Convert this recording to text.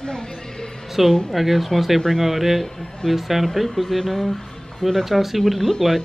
So I guess once they bring all that, we'll sign the papers and we'll let y'all see what it look like.